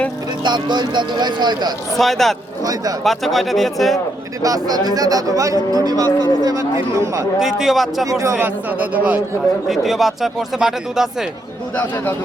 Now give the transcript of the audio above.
এটি দাঁত বয়স দাদু ভাই 6 দাঁত। 6 দাঁত। 6 দাঁত। বাচ্চা কয়টা দিয়েছে? এটি বাচ্চা দিছে দাদু ভাই, দুটি বাচ্চা দিছে, এবার 3 নম্বর। তৃতীয় বাচ্চা পড়ছে। তৃতীয় বাচ্চা দাদু ভাই। তৃতীয় বাচ্চা পড়ছে। বাটে দুধ আছে? দুধ আছে দাদু।